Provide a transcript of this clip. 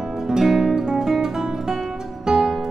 (no speech)